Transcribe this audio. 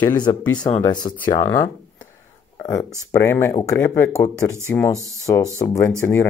Če je zapisano, da je socialna, sprejme ukrepe, kot recimo so subvencioniranje.